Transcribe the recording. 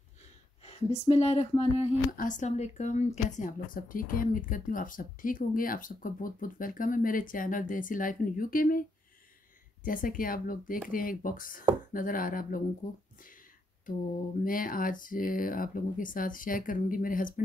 बिस्मिल्लाहिर्रहमानिर्रहीम। अस्सलाम वालेकुम। कैसे हैं आप लोग? सब ठीक हैं? उम्मीद करती हूँ आप सब ठीक होंगे। आप सबका बहुत बहुत welcome है मेरे चैनल देसी life in UK में। जैसा कि आप लोग देख रहे हैं, एक बॉक्स नज़र आ रहा है आप लोगों को, तो मैं आज आप लोगों के साथ शेयर करूँगी मेरे हस्बैंड।